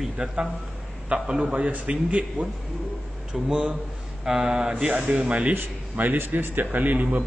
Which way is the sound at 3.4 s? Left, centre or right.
Centre.